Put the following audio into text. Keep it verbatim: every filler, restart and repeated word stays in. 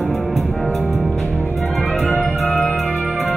(no speech)